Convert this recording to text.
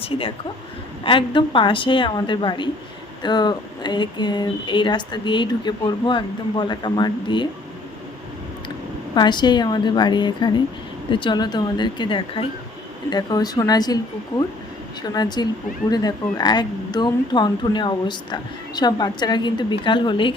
দেখো একদম পাশেই আমাদের বাড়ি। তো এই রাস্তা দিয়েই ঢুকে পড়বো, একদম বলাকা মাঠ দিয়ে, পাশেই আমাদের বাড়ি এখানে। তো চলো তোমাদেরকে দেখাই। দেখো সোনাঝিল পুকুর, সোনাঝিল পুকুরে দেখো একদম ঠনঠনে অবস্থা। সব বাচ্চারা কিন্তু বিকাল হলেই।